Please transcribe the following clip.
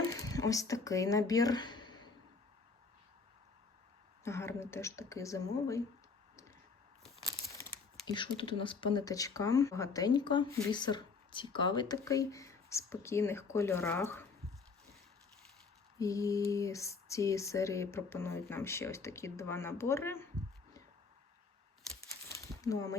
Ось такий набір. Гарний теж такий зимовий. І що тут у нас по ниточкам? Багатенько, бісер цікавий такий, в спокійних кольорах. І з цієї серії пропонують нам ще ось такі два набори. Ну, а